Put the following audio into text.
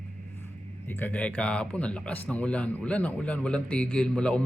Di kagaya kahapon, ang lakas ng ulan. Ulan ng ulan, walang tigil mula.